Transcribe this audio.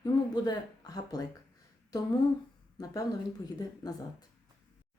Йому буде гаплик. Тому, напевно, він поїде назад.